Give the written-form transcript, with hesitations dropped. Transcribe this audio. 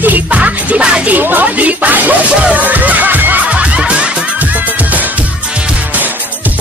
Jipa, jipa, jipo, jipa.